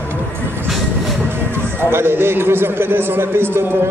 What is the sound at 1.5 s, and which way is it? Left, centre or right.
A man's voice, right.